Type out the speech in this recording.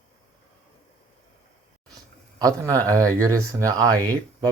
Adana yöresine ait.